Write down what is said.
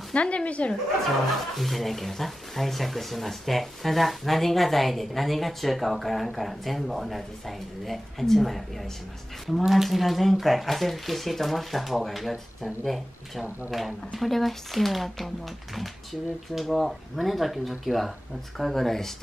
なんで見せる？そう見せないけどさ、拝借しまして、ただ何が材で何が中かわからんから全部同じサイズで8枚用意しました。友達が前回汗拭きシート持った方がいいよって言ったんで、一応我が家のこれは必要だと思う。手術後胸時は2日ぐらいして。